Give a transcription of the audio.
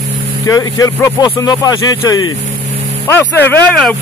Que ele proporcionou pra gente aí. Olha você vê, galera,